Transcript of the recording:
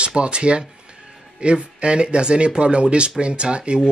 Spot here. If there's any problem with this printer, it will